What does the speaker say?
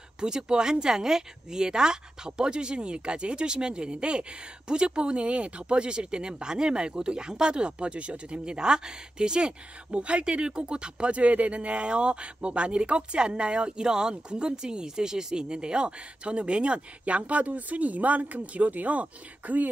부직포 한 장을 위에다 덮어주시는 일까지 해주시면 되는데, 부직포는 덮어주실 때는 마늘 말고도 양파도 덮어주셔도 됩니다. 대신 뭐 활대를 꽂고 덮어줘야 되나요? 뭐 마늘이 꺾지 않나요? 이런 궁금증이 있으실 수 있는데요. 저는 매년 양파도 순이 이만큼 길어도요, 그 위에